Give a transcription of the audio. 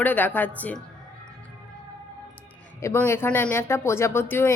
করে দেখাচ্ছি। এবং এখানে আমি একটা প্রজাপতিও।